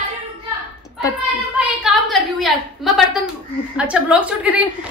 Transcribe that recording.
भाई एक काम कर रही हूँ यार, मैं बर्तन, अच्छा ब्लॉग शूट कर रही हूँ।